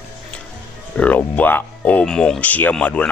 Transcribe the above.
Loba omong sia mah.